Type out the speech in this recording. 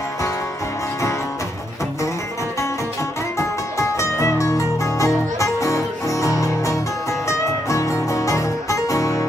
(no speech)